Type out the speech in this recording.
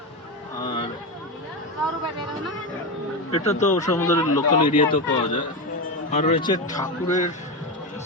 আর এটা তো অবশ্য আমাদের লোকাল এরিয়াতেও পাওয়া যায়। আর রয়েছে ঠাকুরের।